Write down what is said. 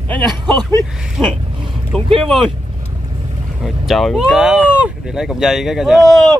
Cả nhà ơi. Khủng khiếp ơi. Trời con cá. Đi lấy cọng dây cái cả nhà.